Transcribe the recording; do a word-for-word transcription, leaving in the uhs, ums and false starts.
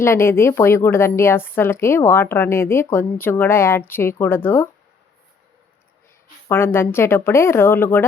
అనేది పోయకూడదండి అస్సలకి. వాటర్ అనేది కొంచెం కూడా యాడ్ చేయకూడదు. మనం దంచేటప్పుడే రోలు కూడా.